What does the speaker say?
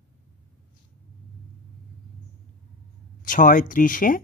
6 ত্রিশে।